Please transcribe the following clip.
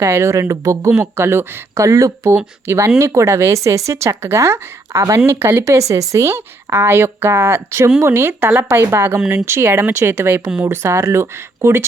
2 బొగ్గు ముక్కలు, కల్లుప్పు ఇవన్నీ కూడా వేసేసి చక్కగా అవన్నీ కలిపేసేసి ఆ యొక్క చెంబుని తలపై భాగం నుంచి ఎడమ చేతి వైపు 3 సార్లు, కుడి